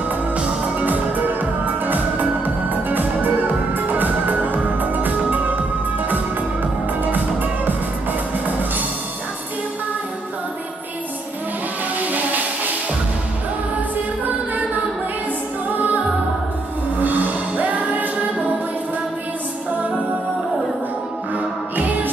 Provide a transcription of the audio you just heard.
Заспіваю тобі пісню я, розірване намисто, бережи молитва місто. І